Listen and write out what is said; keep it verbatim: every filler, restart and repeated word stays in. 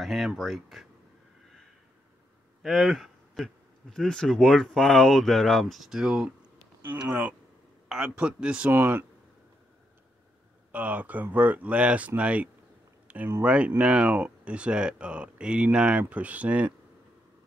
Handbrake. And this is one file that I'm still, you know, I put this on uh, convert last night, and right now it's at uh, eighty-nine percent.